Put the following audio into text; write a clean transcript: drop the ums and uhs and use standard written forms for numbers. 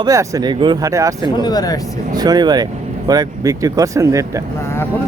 কবে আসছেন এই গরু হাটে? আসছেন কবে? শনিবারে আসছে। শনিবারে। ওরা বিক্রি করছেন রেটটা? না, এখনো।